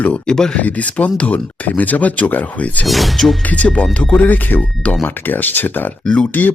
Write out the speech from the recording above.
এবার হৃদস্পন্দন থেমে যাবার জোগাড় হয়েছে ওর। চোখ খিচে বন্ধ করে রেখেও দম আটকে আসছে তার। লুটিয়ে।